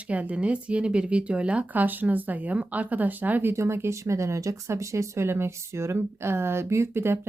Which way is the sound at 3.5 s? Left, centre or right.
Right.